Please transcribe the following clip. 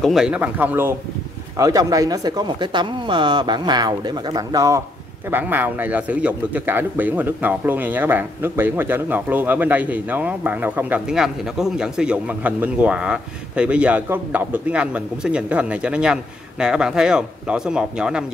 Cũng nghĩ nó bằng không luôn. Ở trong đây nó sẽ có một cái tấm bảng màu để mà các bạn đo. Cái bảng màu này là sử dụng được cho cả nước biển và nước ngọt luôn nha các bạn, nước biển và cho nước ngọt luôn. Ở bên đây thì nó, bạn nào không rành tiếng Anh thì nó có hướng dẫn sử dụng bằng hình minh họa. Thì bây giờ có đọc được tiếng Anh mình cũng sẽ nhìn cái hình này cho nó nhanh. Nè các bạn thấy không, lọ số 1 nhỏ 5.